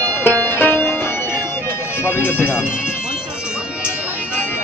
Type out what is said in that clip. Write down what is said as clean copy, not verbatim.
সবই গেছে গা।